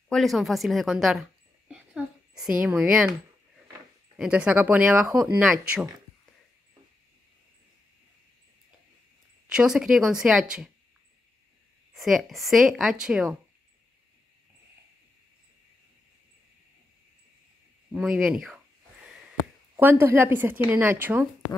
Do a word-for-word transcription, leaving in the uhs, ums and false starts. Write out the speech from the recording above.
¿Cuáles son fáciles de contar? Estos. Sí, muy bien. Entonces acá pone abajo Nacho. Cho se escribe con C H. C H O. Muy bien, hijo. ¿Cuántos lápices tiene Nacho?